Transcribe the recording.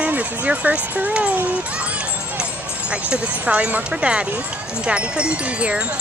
This is your first parade. Actually, this is probably more for Daddy. Daddy couldn't be here.